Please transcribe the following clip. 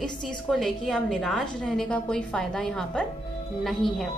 इस चीज़ को लेके अब निराश रहने का कोई फ़ायदा यहाँ पर नहीं है।